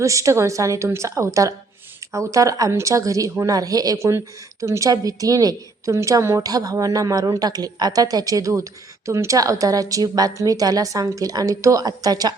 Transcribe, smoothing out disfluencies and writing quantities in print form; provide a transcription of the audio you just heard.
दुष्ट कंसाने तुमचा अवतार आमच्या घरी होणार हे ऐकून तुमच्या भीतीने तुमच्या मोठ्या भावांना मारून टाकले. आता त्याचे दूत तुमच्या अवताराची बातमी त्याला सांगतील आणि तो आत्ताच्या.